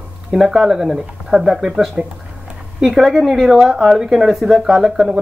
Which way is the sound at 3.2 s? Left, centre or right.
Centre.